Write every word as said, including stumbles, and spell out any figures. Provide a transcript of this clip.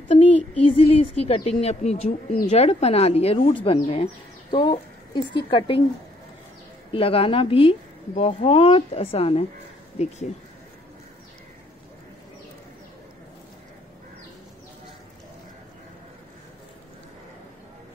कितनी इजीली इसकी कटिंग ने अपनी जड़ बना ली है, रूट्स बन गए हैं। तो इसकी कटिंग लगाना भी बहुत आसान है। देखिए।